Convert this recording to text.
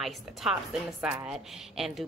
Nice, the tops and the side, and do.